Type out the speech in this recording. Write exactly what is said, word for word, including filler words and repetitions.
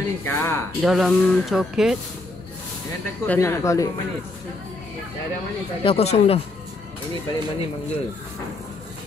Dalam coket dan nak balik. Dah kosong dah. Ini paling manis mangga.